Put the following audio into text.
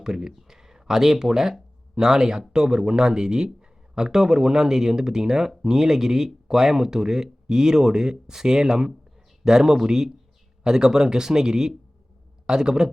இருக்குது. அதே போல் நாளை அக்டோபர் 1ஆம் தேதி, அக்டோபர் 1ஆம் தேதி வந்து பார்த்திங்கன்னா நீலகிரி, கோயம்புத்தூர், ஈரோடு, சேலம், தருமபுரி, அதுக்கப்புறம் கிருஷ்ணகிரி, அதுக்கப்புறம்.